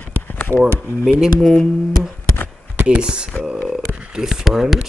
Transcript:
Or minimum is different.